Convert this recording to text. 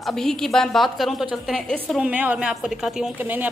अभी की मैं बात करूं तो चलते हैं इस रूम में और मैं आपको दिखाती हूँ कि मैंने।